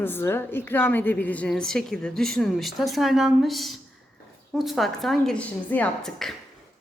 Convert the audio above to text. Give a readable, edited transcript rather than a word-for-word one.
İkram edebileceğiniz şekilde düşünülmüş, tasarlanmış. Mutfaktan girişimizi yaptık.